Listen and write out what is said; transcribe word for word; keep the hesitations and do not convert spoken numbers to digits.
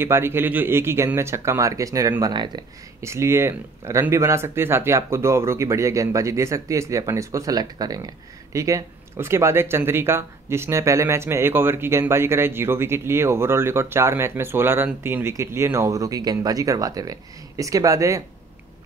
पारी खेली, जो एक ही गेंद में छक्का मार के इसने रन बनाए थे, इसलिए रन भी बना सकती है, साथ ही आपको दो ओवरों की बढ़िया गेंदबाजी दे सकती है, इसलिए अपन इसको सेलेक्ट करेंगे। ठीक है, उसके बाद है चंद्रिका, जिसने पहले मैच में एक ओवर की गेंदबाजी कराई, जीरो विकेट लिए, ओवरऑल रिकॉर्ड चार मैच में सोलह रन, तीन विकेट लिए, नौ ओवरों की गेंदबाजी करवाते हुए। इसके बाद है।